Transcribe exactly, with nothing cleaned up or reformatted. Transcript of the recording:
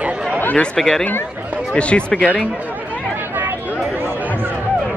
You're spaghetti? Is she spaghetti?